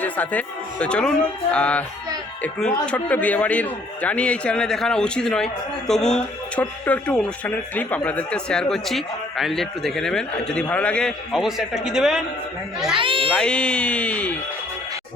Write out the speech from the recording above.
সাথে। তো চলুন, একটু ছোট্ট বিয়েবাড়ির, জানি এই চ্যানেলে দেখানো উচিত নয়, তবু ছোট্ট একটু অনুষ্ঠানের ক্লিপ আপনাদেরকে শেয়ার করছি। কাইন্ডলি একটু দেখে নেবেন, আর যদি ভালো লাগে অবশ্যই একটা কি দেবেন, লাইক।